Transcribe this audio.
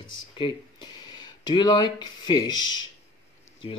Okay. Do you like fish? Do you